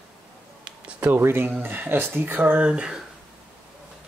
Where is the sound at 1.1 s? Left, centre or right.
Right; by 3.0 s centre.